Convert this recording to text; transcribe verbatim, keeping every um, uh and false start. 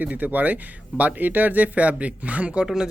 দিতে পারে। বাট এটার যে ফ্যাব্রিক, মাম কটনের।